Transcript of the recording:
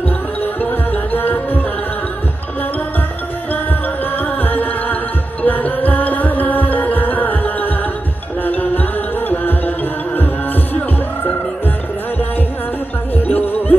จะมีงานกระไดหาไปดู